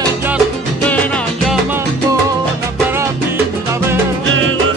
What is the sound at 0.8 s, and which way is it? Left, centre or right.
Music, centre.